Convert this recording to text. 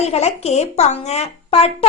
கேட்பாங்க. பட்ட.